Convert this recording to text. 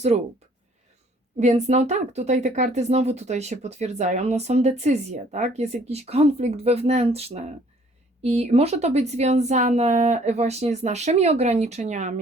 Zrób. Więc no tak, tutaj te karty znowu tutaj się potwierdzają. No są decyzje, tak? Jest jakiś konflikt wewnętrzny. I może to być związane właśnie z naszymi ograniczeniami.